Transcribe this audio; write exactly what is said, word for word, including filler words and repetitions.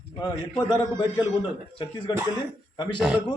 ఎక్కువ ధరకు బయటికి వెళ్ళి కొందరు ఛత్తీస్గఢ్కి వెళ్ళి కమిషన్లకు.